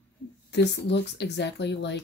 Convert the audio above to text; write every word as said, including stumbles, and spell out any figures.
This looks exactly like